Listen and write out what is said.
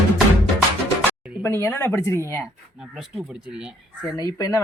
இப்போ நீங்கள் என்னென்ன படிச்சிருக்கீங்க? நான் +2 படிச்சிருக்கேன். சரிண்ணே, இப்போ என்ன?